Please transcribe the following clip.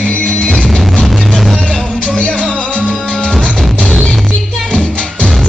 पधारो यहाँ।